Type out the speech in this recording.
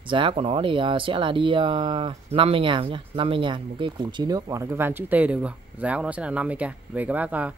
Giá của nó thì sẽ là đi 50.000 nhá, 50.000 một cái củ chi nước hoặc là cái van chữ T đều được. Giá của nó sẽ là 50k. Về các bác.